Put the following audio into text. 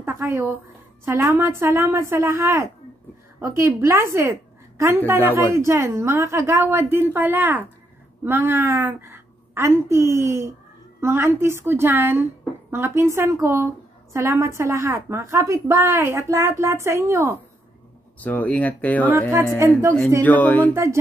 Kayo. Salamat, salamat sa lahat. Okay, bless it. Kanta na kayo dyan. Mga kagawad din pala. Mga auntie, mga aunties ko dyan, mga pinsan ko, salamat sa lahat. Mga kapitbahay at lahat-lahat sa inyo. So, ingat kayo. Mga cats and dogs din na pumunta dyan.